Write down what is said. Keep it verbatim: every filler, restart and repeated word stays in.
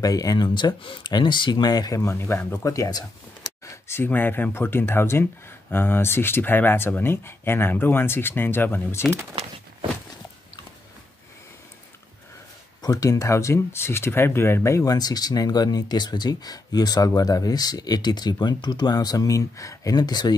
By an हुन्छ होइन। Sigma FM भनेको हाम्रो कति आछ? Sigma F M fourteen thousand sixty five आछ भने एन हाम्रो one sixty nine छ भनेपछि fourteen thousand sixty five divide by one sixty nine गर्ने। त्यसपछि यो सल्भ गर्दाखेरि eighty three point two two आउँछ मिन होइन। त्यसपछि।